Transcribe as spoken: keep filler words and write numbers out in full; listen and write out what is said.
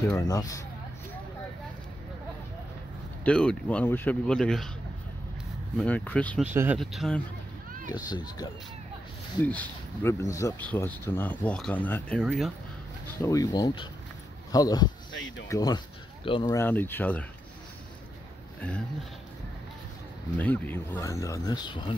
Fair enough. Dude, you wanna wish everybody a Merry Christmas ahead of time? Guess he's got these ribbons up so as to not walk on that area, so he won't. Hello. How you doing? Going, going around each other. And maybe we'll end on this one.